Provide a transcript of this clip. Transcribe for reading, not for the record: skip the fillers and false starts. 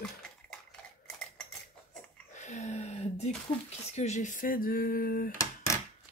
Découpe, qu'est-ce que j'ai fait de...